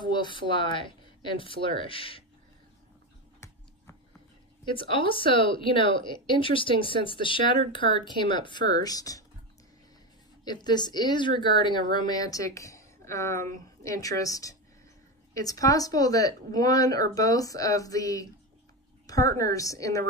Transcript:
Will fly and flourish. It's also, you know, interesting since the Shattered card came up first. If this is regarding a romantic interest, it's possible that one or both of the partners in the